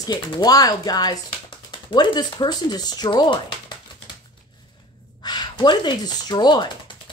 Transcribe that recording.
Getting wild, guys. What did this person destroy? What did they destroy?